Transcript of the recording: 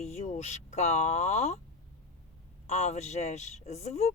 Юшка. А вже ж звук.